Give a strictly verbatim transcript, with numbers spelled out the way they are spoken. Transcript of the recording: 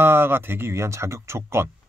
되기 위한 자격 조건.